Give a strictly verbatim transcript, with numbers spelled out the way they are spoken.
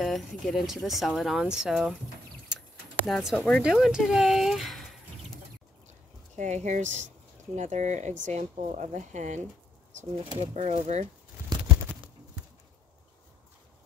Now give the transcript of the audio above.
To get into the celadon, so that's what we're doing today. Okay, here's another example of a hen. So I'm gonna flip her over.